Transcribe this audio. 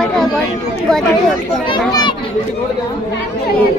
गोधळी होती.